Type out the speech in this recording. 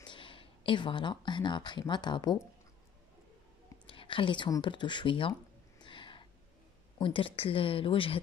Et voilà، هنا après ما طابو خليتهم بردو شوية ودرت الوجه.